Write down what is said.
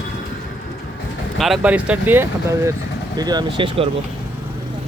আরেকবার স্টার্ট দিয়ে আপনাদের ভিডিও আমি শেষ করব।